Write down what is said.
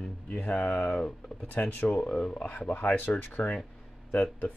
You have a potential of a high surge current that the